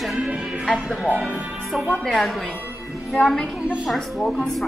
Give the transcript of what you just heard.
At the wall. So what they are doing? They are making the first wall construction.